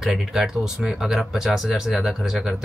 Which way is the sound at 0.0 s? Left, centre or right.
Centre.